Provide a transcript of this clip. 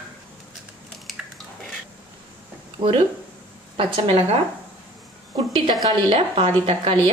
ஒரு பச்சை மிளகாய், குட்டி தக்காளியில் பாதி தக்காளியை.